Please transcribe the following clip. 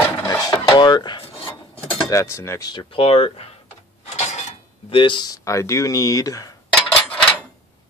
An extra part. That's an extra part. This I do need.